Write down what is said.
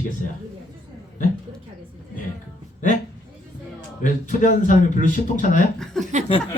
겠어요? 네? 그렇게 하겠습니다. 네. 네? 왜 초대하는 사람이 별로 신통찮아요?